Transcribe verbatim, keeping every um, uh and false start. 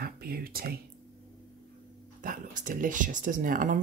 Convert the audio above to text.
That beauty. That looks delicious, doesn't it? And I'm